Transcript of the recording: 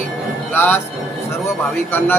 Glass सर्व भाविकांना.